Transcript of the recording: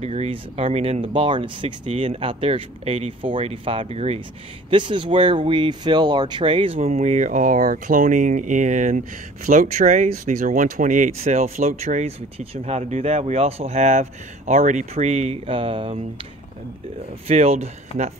Degrees. I mean, in the barn it's 60, and out there it's 84, 85 degrees. This is where we fill our trays when we are cloning in float trays. These are 128 cell float trays. We teach them how to do that. We also have already pre-filled, not